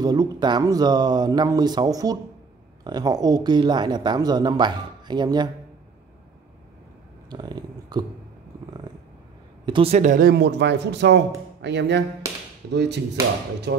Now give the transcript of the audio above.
Vào lúc 8 giờ 56 phút. Đấy, họ ok lại là 8 giờ 57 anh em nhé. Đấy, cực. Đấy. Thì tôi sẽ để đây một vài phút sau anh em nhé. Tôi chỉnh sửa để cho.